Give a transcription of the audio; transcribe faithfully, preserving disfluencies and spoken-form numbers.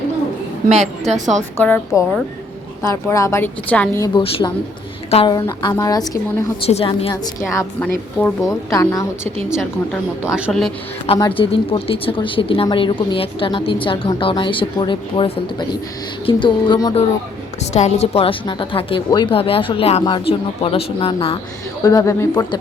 ম্যাথটা সলভ করার পর তারপর আবার একটু চা নিয়ে বসলাম, কারণ আমার আজকে মনে হচ্ছে যে আমি আজকে মানে পড়বো টানা হচ্ছে তিন চার ঘন্টার মতো। আসলে আমার যেদিন পড়তে ইচ্ছা করে সেদিন আমার এরকমই এক টানা তিন চার ঘন্টা অনায়াসে পড়ে পড়ে ফেলতে পারি, কিন্তু পোমোডোরো স্টাইলে যে পড়াশোনাটা থাকে ওইভাবে আসলে আমার জন্য পড়াশোনা না, ওইভাবে আমি পড়তে।